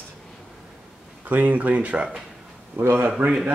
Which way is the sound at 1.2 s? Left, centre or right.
Right.